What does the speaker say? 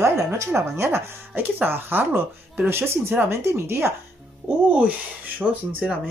Va de la noche a la mañana, hay que trabajarlo. Pero yo sinceramente me iría. Uy, yo sinceramente.